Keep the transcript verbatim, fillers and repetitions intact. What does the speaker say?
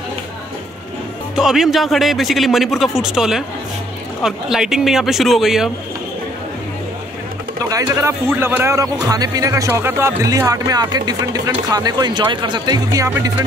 तो अभी हम जहाँ खड़े हैं बेसिकली मणिपुर का फूड स्टॉल है और लाइटिंग भी यहाँ पे शुरू हो गई है अब। तो गाइज अगर आप फूड लवर है और आपको खाने पीने का शौक है तो आप दिल्ली हाट में आके डिफरेंट डिफरेंट खाने को एंजॉय कर सकते हैं, क्योंकि यहाँ पे डिफरेंट।